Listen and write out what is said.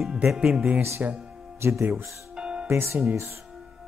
Dependência de Deus. Pense nisso.